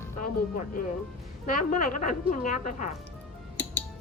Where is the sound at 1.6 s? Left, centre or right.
Left.